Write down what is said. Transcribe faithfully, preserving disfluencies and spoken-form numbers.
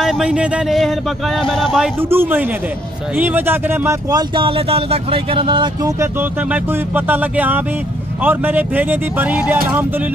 महीने दे ने ए बकाया मेरा भाई डूडू महीने दे। ई वजह करे मैं क्वालिटी आले दाले दा खड़ाई करन दा, क्योंकि दोस्त मैं कोई पता लगे हाँ भी और मेरे भेड़े दी बरीड है अल्हम्दुलिल्लाह।